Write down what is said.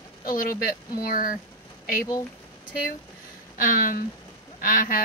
A little bit more able to. I